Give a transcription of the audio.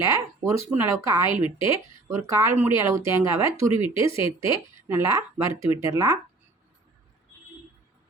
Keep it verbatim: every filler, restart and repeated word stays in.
ஒரு ஸ்பூன் அளவுக்கு ஆயில் விட்டு ஒரு கால் மூடி அளவு தேங்காவை துருவிட்டு சேர்த்து நல்லா வறுத்து விட்டுடலாம்.